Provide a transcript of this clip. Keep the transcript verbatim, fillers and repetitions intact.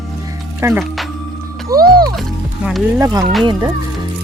കണ്ടോ, നല്ല ഭംഗിയുണ്ട്.